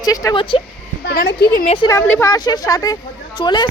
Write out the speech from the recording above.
চেষ্টা করছি। এখানে কি কি মেশিন অ্যাম্পলিফায়ার্সের সাথে চলে।